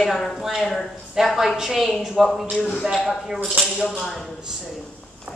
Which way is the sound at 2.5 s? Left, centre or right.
Centre.